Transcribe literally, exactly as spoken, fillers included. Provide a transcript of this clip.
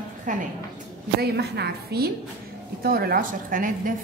خانات. زي ما إحنا عارفين إطار العشر خانات ده.